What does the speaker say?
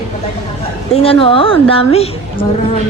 Tingnan mo, oh, ang dami. Marami.